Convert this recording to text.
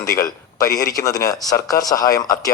പരിഹരിക്കുന്നതിന് സർക്കാർ സഹായം.